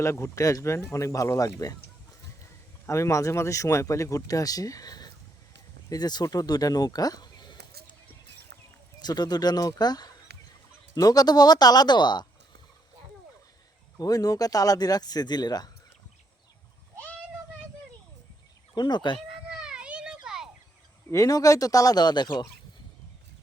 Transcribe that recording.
ঘুরতে আসবেন, অনেক ভালো লাগবে। আমি মাঝে মাঝে সময় পেলে ঘুরতে আসি। এই যে ছোট দুটা নৌকা, ছোট দুটা নৌকা, নৌকা তো বাবা তালা দেওয়া, ওই নৌকা তালা দিয়ে রাখছে জেলেরা। কোন নৌকায়? এই নৌকায় তো তালা দেওয়া দেখো।